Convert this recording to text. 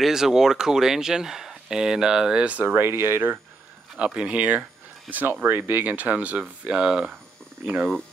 It is a water-cooled engine, and there's the radiator up in here. It's not very big in terms of you know,